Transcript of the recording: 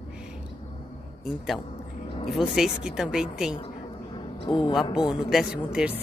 Então, e vocês que também têm o abono 13º.